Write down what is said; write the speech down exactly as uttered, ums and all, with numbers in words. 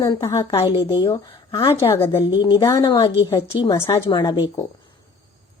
ನಂತಹ ಕಾಯಿಲೆ ಇದೆಯೋ ಆ ಜಾಗದಲ್ಲಿ ನಿಧಾನವಾಗಿ ಹಚ್ಚಿ ಮಸಾಜ್ ಮಾಡಬೇಕು.